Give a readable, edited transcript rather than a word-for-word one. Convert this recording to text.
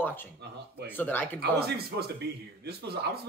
Watching. Wait. So that I could. I wasn't even supposed to be here. I was.